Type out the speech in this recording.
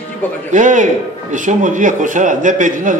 Bakacak. E somon diye kosa, ne bedine.